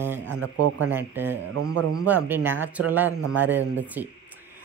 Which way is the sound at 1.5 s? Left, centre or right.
Right.